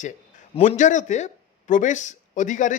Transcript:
মুঞ্জারোতে প্রবেশ অধিকারের।